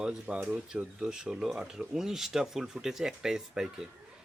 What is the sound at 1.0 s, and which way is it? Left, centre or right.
Speech, centre.